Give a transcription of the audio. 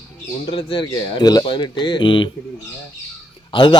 1.5 லட்சம் இருக்கே. இதில். 18. அதுதான்.